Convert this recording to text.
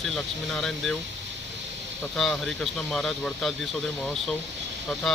શ્રી લક્ષ્મીનારાયણ દેવ તથા હરિકૃષ્ણ મહારાજ વડતાલ દ્વિશતાબ્દી મહોત્સવ તથા.